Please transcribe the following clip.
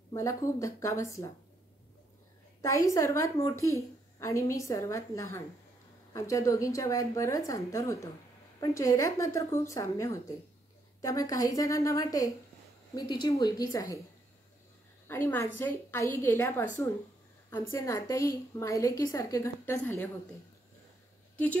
मला खूप धक्का बसला. ताई सर्वात मोठी आणि मी सर्वात लहान. आमच्या दोघींच्या वयात बरंच अंतर होतं, पण चेहऱ्यात मात्र खूप साम्य होते. त्यामुळे काही जणांना वाटे मी तिची मुलगीच आहे. आणि माझे आई गेल्यापासून आमचे नातेही मायलेकीसारखे घट्ट झाले होते. तिची.